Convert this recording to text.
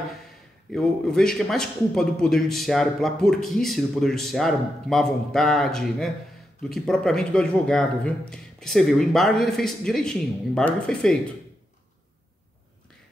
Eu vejo que é mais culpa do Poder Judiciário, pela porquice do Poder Judiciário, má vontade, né, do que propriamente do advogado, viu? Porque você vê, o embargo ele fez direitinho, o embargo foi feito.